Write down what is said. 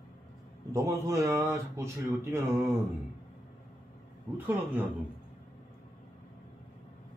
너만 손해야. 자꾸 7 이거 뛰면은 어떡하려고 그러냐 좀.